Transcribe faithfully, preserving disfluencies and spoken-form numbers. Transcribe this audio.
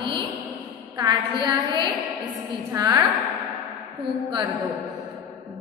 काट लिया है, इसकी झाड़ फूंक कर दो।